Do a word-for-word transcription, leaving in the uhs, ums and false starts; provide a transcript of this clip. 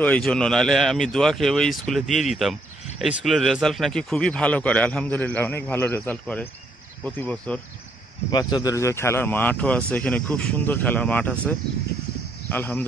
তো এই জন্য, নাহলে আমি দোয়াকে ওই স্কুলে দিয়ে দিতাম। এই স্কুলের রেজাল্ট নাকি খুবই ভালো করে, আলহামদুলিল্লাহ অনেক ভালো রেজাল্ট করে প্রতি বছর। বাচ্চাদের যে খেলার মাঠও আছে এখানে, খুব সুন্দর খেলার মাঠ আছে আলহামদুলিল্লাহ।